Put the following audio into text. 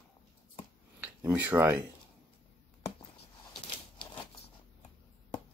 Let me try it.